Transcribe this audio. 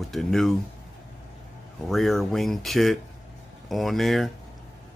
With the new rear wing kit on there.